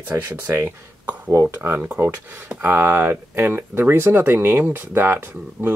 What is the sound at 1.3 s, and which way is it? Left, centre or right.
Speech, right.